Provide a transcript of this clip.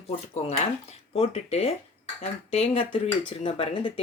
போட்டுக்கோங்க. போட்டுட்டு நம்ம தேங்காய் துருவி வச்சுருந்தோம் பாருங்கள், இந்த.